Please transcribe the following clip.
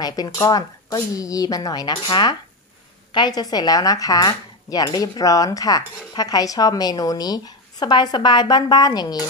ไหนเป็นก้อนก็ยียีมันหน่อยนะคะ ใกล้จะเสร็จแล้วนะคะ อย่ารีบร้อนค่ะ ถ้าใครชอบเมนูนี้สบายๆบ้านๆอย่างนี้